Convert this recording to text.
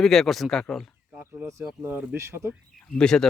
বিঘা করছেন কাঁকরোল? কাঁকরোল আছে আপনার 20 শতক। 20 শতক।